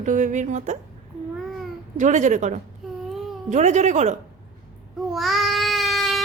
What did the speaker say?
বেবির মতো। জোরে জোরে করো, জোরে জোরে করো।